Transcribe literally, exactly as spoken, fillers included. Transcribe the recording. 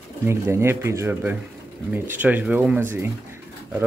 Nigdy nie pić, żeby mieć trzeźwy umysł i